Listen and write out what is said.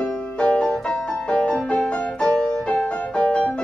(no speech)